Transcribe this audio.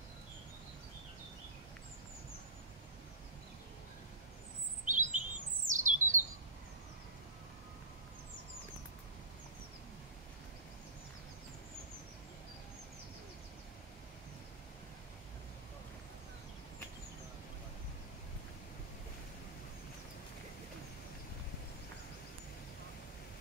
(no speech)